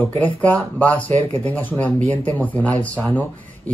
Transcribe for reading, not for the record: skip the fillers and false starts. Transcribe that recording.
Crezca va a ser que tengas un ambiente emocional sano.